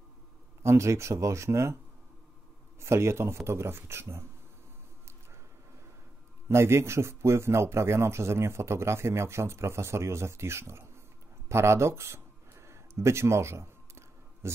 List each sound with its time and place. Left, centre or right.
0.6 s a man's voice: right
2.8 s a man's voice: right
6.5 s a man's voice: right
11.4 s a sound: right